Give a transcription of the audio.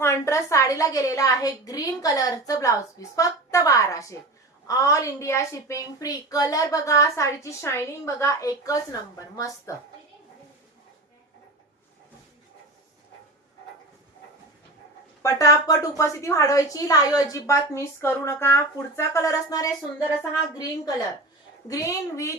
Contrast साडीला गेलेला आहे green कलरचं ब्लाउज पीस, फक्त 1200, all India shipping free. Colour बघा, साडीची शायनिंग बघा, एकच नंबर, मस्त. पटापट उपस्थिती वाढवायची, लाईव्ह अजिबात मिस करू नका. पुढचा कलर असणार आहे सुंदर असा हा green colour, green with.